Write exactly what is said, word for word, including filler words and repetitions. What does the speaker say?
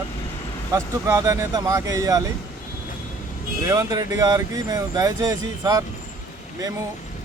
First ప్రాధాన్యత మాకే ఇవ్వాలి. రేవంత్ రెడ్డి గారికి మేము దయచేసి సార్, మేము.